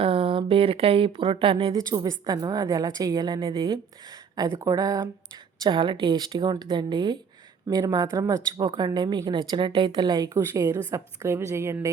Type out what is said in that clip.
బీరకాయ పురట అనేది చూపిస్తాను, అది ఎలా చేయాలనేది. అది కూడా చాలా టేస్టీగా ఉంటుందండి. మీరు మాత్రం మర్చిపోకండి. మీకు నచ్చినట్టయితే like, share, subscribe చేయండి.